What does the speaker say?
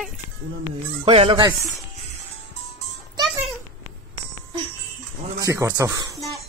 खोइ hello guys, के गर्छौ?